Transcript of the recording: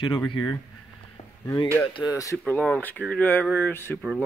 Shit over here. And we got the super long screwdriver, super